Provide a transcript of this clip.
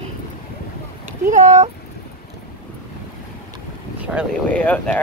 Tito! Charlie way out there.